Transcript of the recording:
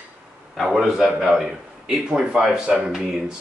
Now what is that value? 8.57 means